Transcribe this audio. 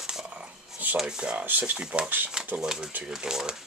It's like 60 bucks delivered to your door.